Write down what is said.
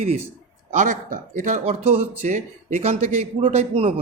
30। আর একটা, এটার অর্থ হচ্ছে এখান থেকে এই পুরোটাই।